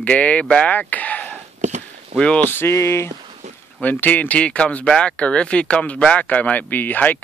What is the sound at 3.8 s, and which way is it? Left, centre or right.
Speech, left.